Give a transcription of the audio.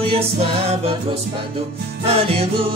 Слава Господу, аллилуйя.